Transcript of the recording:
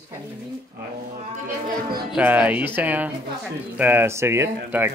Der er isager, der er serviet, der er.